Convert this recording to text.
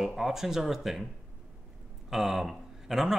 Options are a thing. And I'm not